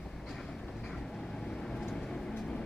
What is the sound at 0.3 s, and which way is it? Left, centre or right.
Vehicle, centre.